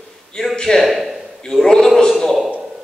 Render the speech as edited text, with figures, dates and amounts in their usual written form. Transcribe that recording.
이렇게 여론으로서도.